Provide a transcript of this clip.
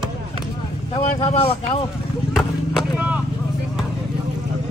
Sama, sama, wakaw.